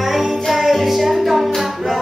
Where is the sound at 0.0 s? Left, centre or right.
Centre.